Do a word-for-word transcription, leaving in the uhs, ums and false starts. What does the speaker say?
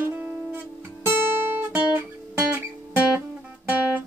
(no speech)